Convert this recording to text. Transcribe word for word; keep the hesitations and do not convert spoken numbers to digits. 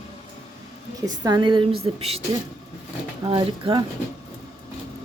Kestanelerimiz de pişti. Harika.